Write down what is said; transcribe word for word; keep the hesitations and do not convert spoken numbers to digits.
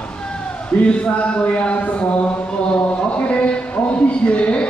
Bisa goyang semongko. Oke deh, Om D J.